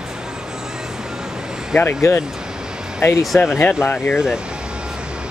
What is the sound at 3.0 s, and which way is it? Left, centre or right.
Speech, left.